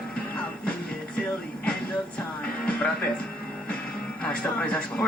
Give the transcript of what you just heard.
Протез. А что произошло?